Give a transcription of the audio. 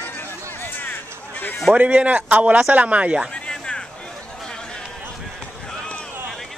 Bori viene a volarse la malla.